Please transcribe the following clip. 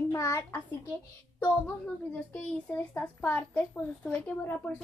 Mal, así que todos los videos que hice de estas partes pues los tuve que borrar, por eso.